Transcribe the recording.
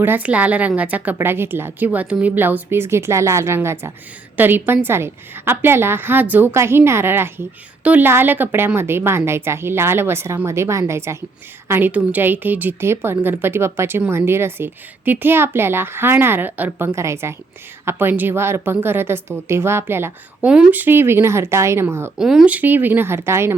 एवढाच लाल रंगाचा कपडा घेतला किंवा तुम्ही ब्लाऊज पीस घेतला लाल रंगाचा तरी पण चालेल. आपल्याला हा जो काही नारळ आहे तो लाल कपड्यामध्ये बांधायचा आहे, लाल वस्त्रामध्ये बांधायचा आहे. आणि तुमच्या इथे जिथे पण गणपती बाप्पाचे मंदिर असेल तिथे आपल्याला हा नारळ अर्पण करायचा आहे. आपण जेव्हा अर्पण करत असतो तेव्हा आपल्याला ओम श्री विघ्नहर्ताय नमः, ओम श्री विघ्नहर्ताय नमः.